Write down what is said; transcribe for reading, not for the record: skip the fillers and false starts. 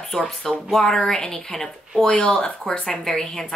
Absorbs the water, any kind of oil. Of course, I'm very hands-on.